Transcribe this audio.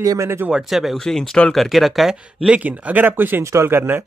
लिए मैंने जो व्हाट्सएप है उसे इंस्टॉल करके रखा है, लेकिन अगर आपको इसे इंस्टॉल करना है।